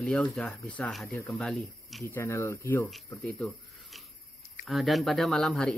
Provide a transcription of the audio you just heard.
Beliau sudah bisa hadir kembali di channel Gio seperti itu. Dan pada malam hari